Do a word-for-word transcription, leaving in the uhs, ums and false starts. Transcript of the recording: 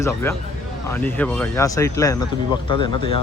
जाऊया. आणि हे बघा, या साईडला आहे ना, तुम्ही बघतात आहे ना, तर या.